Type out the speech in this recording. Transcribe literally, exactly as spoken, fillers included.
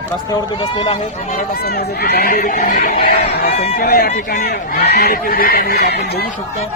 रस्त्यावरती बसलेला आहेत. मराठा समाजाचे बांधव देखील मोठ्या अ, संख्येने या ठिकाणी घोषणा देखील देत आहेत. आपण बघू शकतो.